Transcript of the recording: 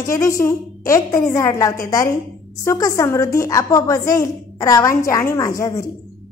दिवशी एक तरी झाड लावते दारी, सुख समृद्धी आपोआपच येईल रावांच्या आणि माझ्या घरी.